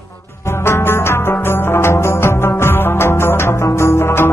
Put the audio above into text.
(no speech)